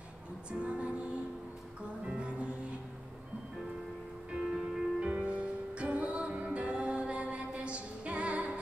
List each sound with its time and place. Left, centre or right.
0.5 s music: right
2.0 s music: right
4.3 s music: centre
5.0 s music: right